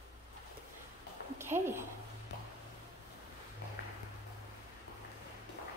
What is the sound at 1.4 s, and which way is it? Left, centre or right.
Speech, centre.